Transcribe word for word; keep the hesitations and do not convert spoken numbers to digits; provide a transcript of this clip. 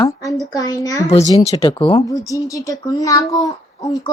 అందుకు ఆయన, భుజించుటకు భుజించుటకు నాకు. ఇంకో.